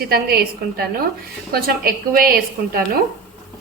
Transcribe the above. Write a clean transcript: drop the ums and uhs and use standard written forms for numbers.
ఖచ్చితంగా వేసుకుంటాను, కొంచెం ఎక్కువే వేసుకుంటాను.